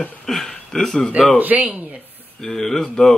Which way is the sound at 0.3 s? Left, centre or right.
Centre.